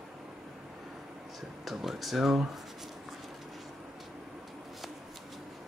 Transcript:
Is it double XL?